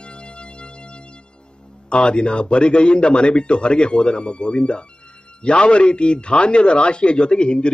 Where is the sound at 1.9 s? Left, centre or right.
Left.